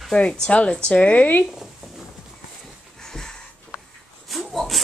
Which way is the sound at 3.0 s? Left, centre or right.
Centre.